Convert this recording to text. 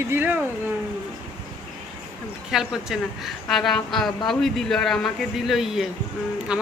দিল খেয়াল পড়ছে না। আর বাবুই দিল, আর আমাকে দিল ইয়ে।